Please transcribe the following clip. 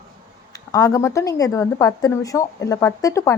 ஆக மொத்தம் நீங்கள் இது வந்து 10 நிமிஷம் இல்லை 10 to